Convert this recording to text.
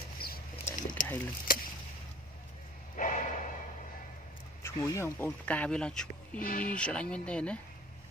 នេះគេហៅឈ្ងុយបងប្អូនផ្កាវាឡើងឈ្ងុយស្រឡាញ់មែនទេណា។